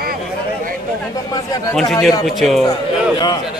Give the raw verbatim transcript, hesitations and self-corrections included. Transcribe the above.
Monsinyur Pujo.